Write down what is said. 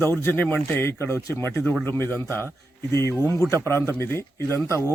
దౌర్జన్యం అంటే ఇక్కడ వచ్చి మట్టి దూడడం ఇదంతా, ఇది ఓంగుట్ట ప్రాంతం. ఇదంతా.